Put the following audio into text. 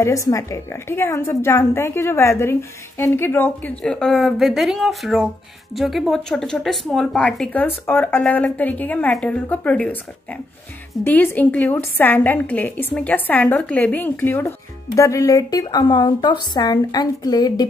Various material. ठीक है, हम सब जानते हैं कि जो वेदरिंग यानी कि रॉक की weathering of rock जो कि बहुत छोटे छोटे स्मॉल पार्टिकल्स और अलग अलग तरीके के मटेरियल को प्रोड्यूस करते हैं। These include sand and clay. इसमें क्या सैंड और क्ले भी include. The relative amount of sand and clay.